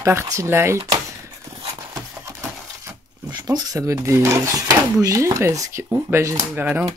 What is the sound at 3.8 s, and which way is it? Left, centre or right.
Speech, right.